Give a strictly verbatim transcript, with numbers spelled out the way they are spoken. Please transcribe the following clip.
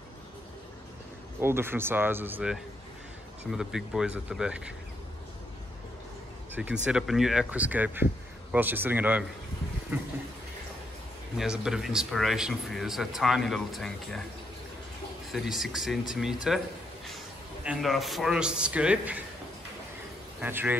All different sizes there. Some of the big boys at the back. So you can set up a new aquascape whilst you're sitting at home. Here's a bit of inspiration for you. It's a tiny little tank here, thirty-six centimeter. And our forestscape, that's really